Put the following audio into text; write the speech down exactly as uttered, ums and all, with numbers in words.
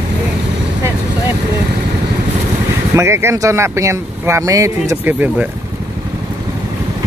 Saya susuke Bu. Mangke kan conak pengen rame dincepke piye, Mbak?